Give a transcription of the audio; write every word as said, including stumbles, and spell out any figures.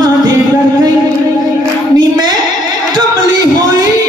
दे डर गई नी मैं कमली होई।